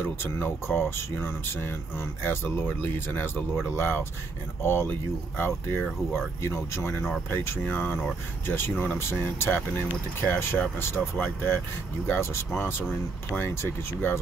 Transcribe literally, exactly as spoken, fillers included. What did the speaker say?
Little to no cost, you know what I'm saying, um, as the Lord leads and as the Lord allows. And all of you out there who are, you know, joining our Patreon or just, you know what I'm saying, tapping in with the Cash App and stuff like that, you guys are sponsoring plane tickets. You guys